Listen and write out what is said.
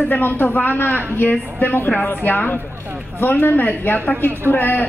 Demontowana jest demokracja, wolne media, takie, które